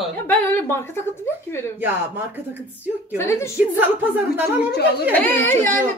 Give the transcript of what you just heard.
Ya ben öyle marka takıntım yok ki benim. Ya marka takıntısı yok ki. Sen ne düşündün? Git salı pazarından al onu da giy. Yani.